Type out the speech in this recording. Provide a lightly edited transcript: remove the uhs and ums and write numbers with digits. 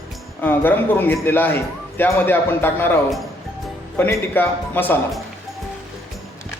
गरम करून घेतलेला आहे. त्यामध्ये आपण टाकणार आहोत पनीर टिक्का मसाला.